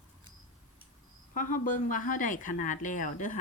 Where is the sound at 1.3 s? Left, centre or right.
Left.